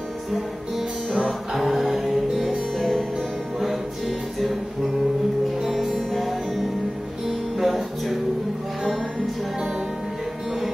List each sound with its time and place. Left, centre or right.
1.1 s music: centre
1.6 s music: centre
2.8 s music: centre
5.7 s music: centre